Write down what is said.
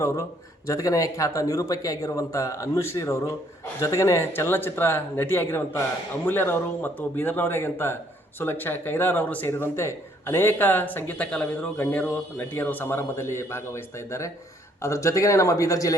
ಅವರು, ಜೊತೆಗೇ ಖ್ಯಾತ ನಿರೂಪಕಿಯಾಗಿರುವಂಥ ಅನುಶ್ರೀರವರು, ಜೊತೆಗೇ ಚಲನಚಿತ್ರ ನಟಿಯಾಗಿರುವಂಥ ಅಮೂಲ್ಯರವರು ಮತ್ತು ಬೀದರ್ನವರಾಗಿರುವಂಥ ಸುಲಕ್ಷ ಕೈರಾರವರು ಸೇರಿದಂತೆ ಅನೇಕ ಸಂಗೀತ ಕಲಾವಿದರು, ಗಣ್ಯರು, ನಟಿಯರು ಸಮಾರಂಭದಲ್ಲಿ ಭಾಗವಹಿಸ್ತಾ ಇದ್ದಾರೆ. ಅದರ ಜೊತೆಗೇ ನಮ್ಮ ಬೀದರ್ ಜಿಲ್ಲೆ.